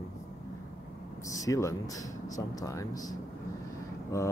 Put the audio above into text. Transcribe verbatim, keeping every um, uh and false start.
sealant sometimes.